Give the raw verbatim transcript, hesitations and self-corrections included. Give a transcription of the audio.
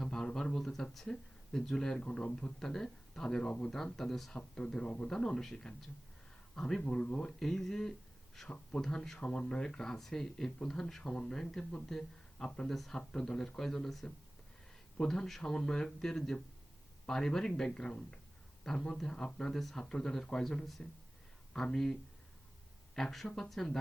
বারবার বলতে চাচ্ছে যে জুলাইয়ের গণ অভ্যুত্থানে তাদের অবদান, তাদের ছাত্রদের অবদান অনস্বীকার্য। আমি বলবো, এই যে প্রধান সমন্বয়করা আছে, এই প্রধান সমন্বয়কদের মধ্যে আপনাদের ছাত্র দলের কয়জন আছে? প্রধান সমন্বয়কদের যে পারিবারিক ব্যাকগ্রাউন্ড, তার মধ্যে আপনাদের ছাত্র দলের কয়জন আছে? আমি একশো পার্সেন্ট।